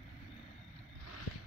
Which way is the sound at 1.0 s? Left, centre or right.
Left.